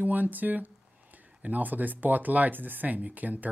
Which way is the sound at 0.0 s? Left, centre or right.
Right.